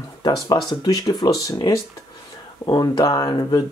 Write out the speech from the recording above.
das Wasser durchgeflossen ist und dann wird